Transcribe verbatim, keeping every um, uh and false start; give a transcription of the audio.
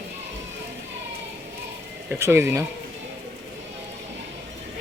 একশো কেজি না?